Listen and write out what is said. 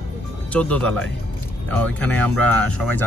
14 তলায়। ওইখানে আমরা সবাই।